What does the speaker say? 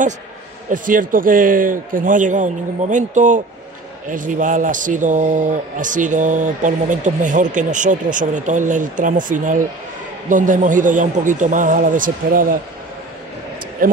Es cierto que no ha llegado en ningún momento, el rival ha sido por momentos mejor que nosotros, sobre todo en el tramo final, donde hemos ido ya un poquito más a la desesperada.